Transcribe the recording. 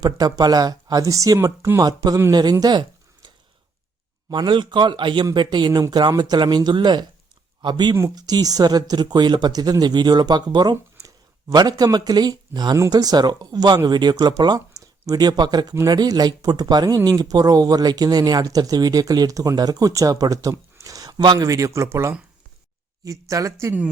பட்ட பல அதிசயம் மற்றும் அற்புதம் நிறைந்த மணல்கால் ஐயம்பேட்டை என்னும் கிராமத்தில் அமைந்துள்ள அபிமுக்தீஸ்வரர் திருக்கோயிலை பற்றி தான் இந்த வீடியோவில் பார்க்க போகிறோம். வணக்க மக்களே, நான் உங்கள் சரோ. வாங்க வீடியோக்குள்ளே போகலாம். வீடியோ பார்க்குறதுக்கு முன்னாடி லைக் போட்டு பாருங்கள். நீங்கள் போகிற ஒவ்வொரு லைக்கும் தான் என்னை அடுத்தடுத்த வீடியோக்கள் எடுத்துக்கொண்டாருக்கு உற்சாகப்படுத்தும். வாங்க வீடியோக்குள்ளே போகலாம். இத்தலத்தின்